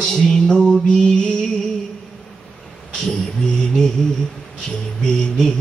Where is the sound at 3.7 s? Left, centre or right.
Centre.